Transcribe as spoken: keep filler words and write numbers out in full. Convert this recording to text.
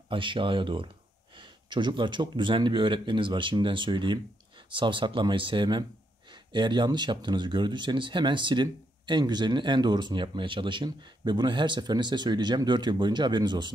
Aşağıya doğru. Çocuklar, çok düzenli bir öğretmeniniz var, şimdiden söyleyeyim. Savsaklamayı sevmem. Eğer yanlış yaptığınızı gördüyseniz hemen silin. En güzelini, en doğrusunu yapmaya çalışın. Ve bunu her seferinde size söyleyeceğim. dört yıl boyunca haberiniz olsun.